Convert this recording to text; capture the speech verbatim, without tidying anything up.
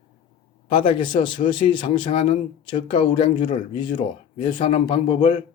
바닥에서 서서히 상승하는 저가 우량주를 위주로 매수하는 방법을.